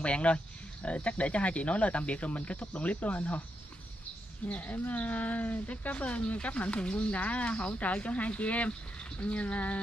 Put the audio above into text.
Vẹn rồi. Chắc để cho hai chị nói lời tạm biệt rồi mình kết thúc đoạn clip luôn anh Hồ. Dạ, em rất cảm ơn các mạnh thường quân đã hỗ trợ cho hai chị em, như là.